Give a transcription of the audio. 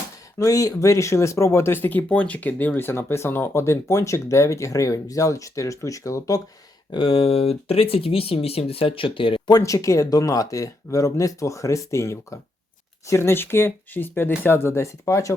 Ну і вирішили спробувати ось такі пончики. Дивлюся, написано один пончик 9 гривень. Взяли 4 штучки лоток. 38,84. Пончики донати. Виробництво Христинівка. Сірнички 6,50 за 10 пачок.